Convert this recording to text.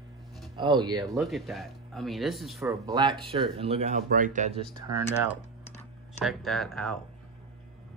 Oh yeah, look at that. I mean, this is for a black shirt, and look at how bright that just turned out. Check that out.